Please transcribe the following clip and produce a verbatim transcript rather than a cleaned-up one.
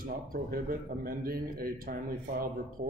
Not prohibit amending a timely filed report.